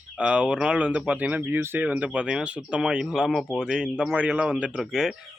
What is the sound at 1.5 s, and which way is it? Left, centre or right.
Speech, right.